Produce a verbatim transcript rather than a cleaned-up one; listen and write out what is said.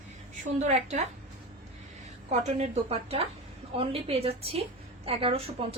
সুন্দর একটা কটনের দোপাট্টা, অনলি পেয়ে যাচ্ছি এগারোশো পঞ্চাশ।